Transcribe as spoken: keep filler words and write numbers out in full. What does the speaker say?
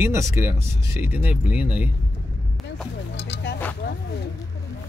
As crianças, cheio de neblina aí.